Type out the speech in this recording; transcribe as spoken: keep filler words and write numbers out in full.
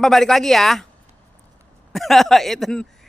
Balik lagi ya. Ethan.